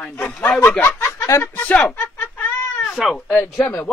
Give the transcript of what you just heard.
There we go. So, Gemma,